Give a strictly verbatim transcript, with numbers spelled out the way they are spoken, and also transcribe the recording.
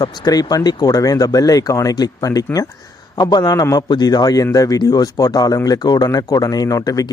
Subscribe பண்ணி கூடவே இந்த பெல் ஐக்கானை கிளிக் பண்ணிக்கங்க. அப்போ தான் நம்ம புதிதாக எந்த வீடியோஸ் போட்டாலும் உங்களுக்கு உடனுக்குடனே நோட்டிஃபிகேஷன்.